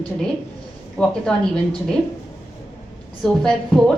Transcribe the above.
Today, walkathon event today. So Feb 4th.